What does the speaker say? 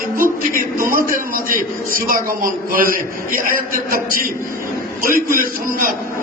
থেকে তোমাদের মাঝে শুভাগমন করলেন। এই আয়াতের তাফসীর অলিকুলের সম্রাট।